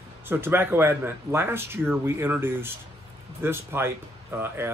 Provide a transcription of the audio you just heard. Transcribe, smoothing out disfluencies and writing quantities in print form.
So Tobacco Advent, last year we introduced this pipe.